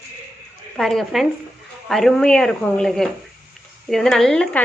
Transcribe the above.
பாருங்கள் ஃப்ரெண்ட்ஸ், அருமையாக இருக்கும் உங்களுக்கு. இது வந்து நல்ல.